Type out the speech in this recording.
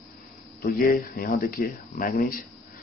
तो ये यहाँ देखिए मैंगनीज।